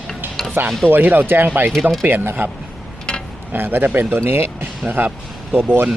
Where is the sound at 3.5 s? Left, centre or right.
Right.